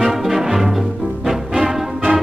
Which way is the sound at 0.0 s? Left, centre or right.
Centre.